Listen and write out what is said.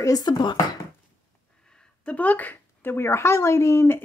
Is the book. The book that we are highlighting